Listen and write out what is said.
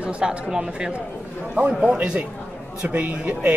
Will start to come on the field. How important is it to be